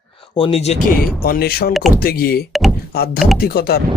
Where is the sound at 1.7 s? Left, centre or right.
Centre.